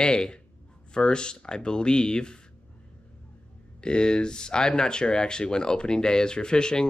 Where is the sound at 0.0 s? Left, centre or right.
Left.